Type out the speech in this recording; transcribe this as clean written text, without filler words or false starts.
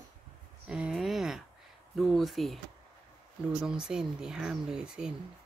ดูสิ ดูตรงเส้นสิห้ามเลยเส้น